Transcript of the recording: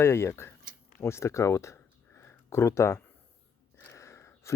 Як ось така от крута.